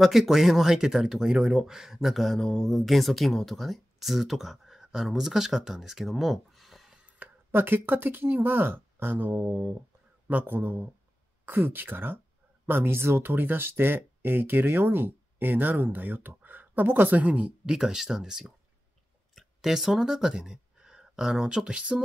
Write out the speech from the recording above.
まあ結構英語入ってたりとかいろいろ、なんか元素記号とかね、図とか、難しかったんですけども、まあ結果的には、まあこの空気から、まあ水を取り出していけるようになるんだよと。まあ僕はそういうふうに理解したんですよ。で、その中でね、ちょっと質問